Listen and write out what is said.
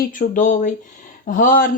Чудовий, гарний.